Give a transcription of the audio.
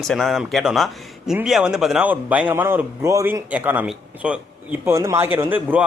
என்ன நம்ம கேட்டோம்னா, இந்தியா வந்து பார்த்தீங்கன்னா ஒரு பயங்கரமான ஒரு growing economy. So இப்போ வந்து மார்க்கெட் வந்து க்ரோ.